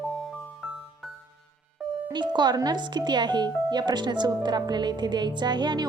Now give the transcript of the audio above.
आणि कॉर्नर्स किती आहे, या प्रश्नाचं उत्तर आपल्याला इथे द्यायचं आहे आणि.